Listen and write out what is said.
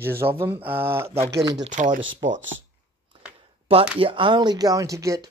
Of them, they'll get into tighter spots. But you're only going to get